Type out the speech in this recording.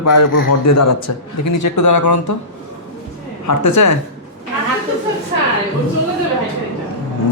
পায়ের উপর ভর দিয়ে দাঁড়াচ্ছে। দেখি নিচে একটু দাঁড়া করান তো, হাঁটতে চায়? হাঁটতে চায়, ও চলে যাবে হাইটে হাইটে।